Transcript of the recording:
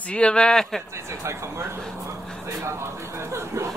嘅咩？直情係 commercial，四架白色 Benz。